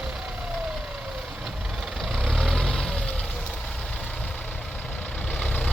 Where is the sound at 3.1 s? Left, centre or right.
Left.